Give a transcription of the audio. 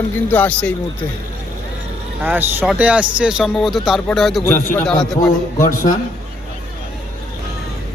কিন্তু আসছে এই মুহূর্তে, শটে আসছে সম্ভবত, তারপরে হয়তো গোলকিপার দাঁড়াতে পারে। গডসন।